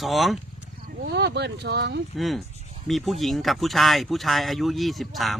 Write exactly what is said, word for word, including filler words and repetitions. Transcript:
สอง โอ้เบิ้ลสอง อืมมีผู้หญิงกับผู้ชาย ผู้ชายอายุยี่สิบสาม